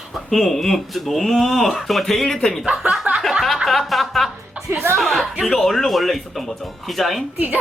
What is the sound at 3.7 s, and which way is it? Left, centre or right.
Speech, centre.